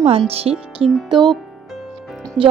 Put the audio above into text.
মানছি, কিন্তু।